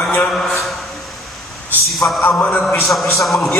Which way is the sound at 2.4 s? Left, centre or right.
Left.